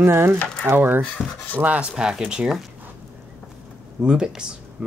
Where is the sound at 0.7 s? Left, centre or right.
Right.